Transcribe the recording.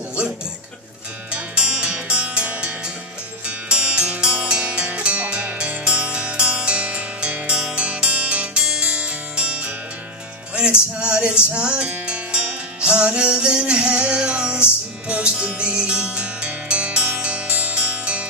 Little pig. When it's hot, it's hot, hotter than hell's supposed to be.